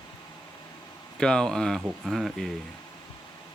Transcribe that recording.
9R65A